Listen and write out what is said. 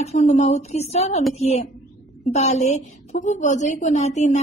काठमाडौँमा उत्कृष्ट थिए। बाले फुपू बजैको नाति।